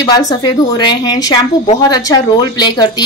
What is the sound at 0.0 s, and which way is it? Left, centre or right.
A woman's voice, centre.